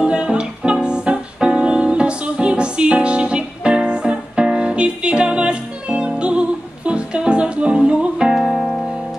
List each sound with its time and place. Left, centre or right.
0.0 s music: centre
8.3 s music: centre